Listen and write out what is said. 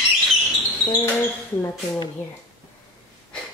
With nothing in here.